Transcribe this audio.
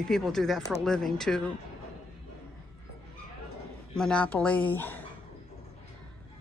People do that for a living too. Monopoly.